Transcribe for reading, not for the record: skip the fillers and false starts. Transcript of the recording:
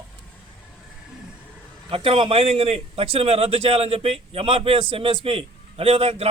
అక్రమ మైనింగ్ని తక్షణమే రద్దు చేయాలని చెప్పి ఎంఆర్పిఎస్, ఎంఎస్పి అదేవిధంగా.